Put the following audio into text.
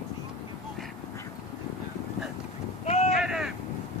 Get him!